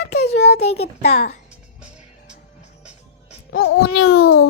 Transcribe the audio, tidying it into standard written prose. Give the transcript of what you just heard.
한테 줘야 되겠다. 오늘.